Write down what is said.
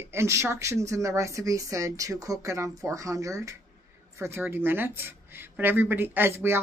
Instructions in the recipe said to cook it on 400 for 30 minutes. But everybody, as we